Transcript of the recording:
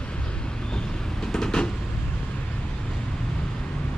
(no speech)